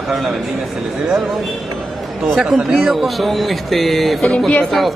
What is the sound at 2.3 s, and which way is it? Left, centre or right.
Speech, centre.